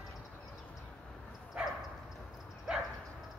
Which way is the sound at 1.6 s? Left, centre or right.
Right.